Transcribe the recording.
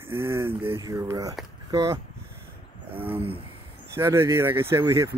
And there's your car. Saturday, like I said, we're here from